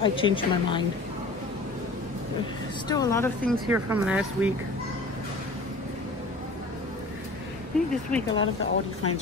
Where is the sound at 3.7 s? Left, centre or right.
Centre.